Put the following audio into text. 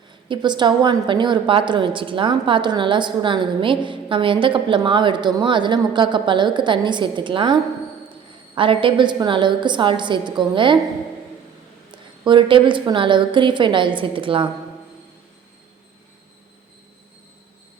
இப்போ stove on பண்ணி ஒரு பாத்திரம் வச்சுக்கலாம். பாத்திரம் நல்லா சூடானதுமே நம்ம எந்த கப்பில் மாவு எடுத்தோமோ அதில் 3/4 கப் அளவுக்கு தண்ணி சேர்த்துக்கலாம். 1/2 டேபிள் ஸ்பூன் அளவுக்கு சால்ட் சேர்த்துக்கோங்க. 1 டேபிள் ஸ்பூன் அளவுக்கு ரீஃபைண்ட் ஆயில் சேர்த்துக்கலாம்.